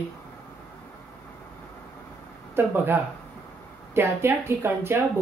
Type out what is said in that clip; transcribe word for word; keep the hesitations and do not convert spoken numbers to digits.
तर बघा, त्या त्या ठिकाणच्या.